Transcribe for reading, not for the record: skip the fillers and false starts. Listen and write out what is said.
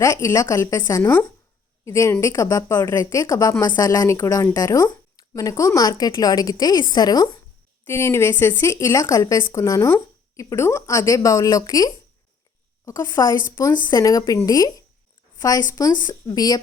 ఇలా కలిపేశాను. ఇదేనండి kebab powder అయితే, కబాబ్ మసాలా అని కూడా అంటారు. మనకు మార్కెట్లో అడిగితే ఇస్తారు. దీనిని వేసేసి ఇలా కలిపేసుకున్నాను. ఇప్పుడు అదే బౌల్లోకి ఒక 5 స్పూన్స్ శనగపిండి, 5 స్పూన్స్ బియ్య.